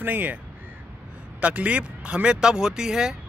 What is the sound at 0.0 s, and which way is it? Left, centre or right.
Speech, right.